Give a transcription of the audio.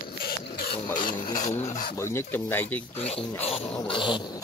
Con bự này chứ cũng bự nhất trong đây chứ cũng nhỏ, không có bự hơn.